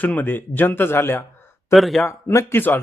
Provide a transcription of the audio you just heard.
मध्ये जंत झाल्या तर ह्या नक्कीच.